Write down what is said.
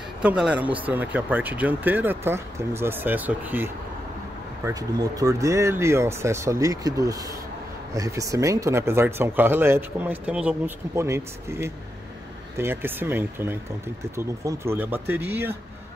Então, galera, mostrando aqui a parte dianteira, tá? Temos acesso aqui à parte do motor dele, ó, acesso a líquidos, arrefecimento, né? Apesar de ser um carro elétrico, mas temos alguns componentes que tem aquecimento, né? Então tem que ter todo um controle. A bateria,